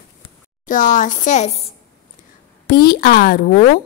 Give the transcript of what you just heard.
Process. PRO.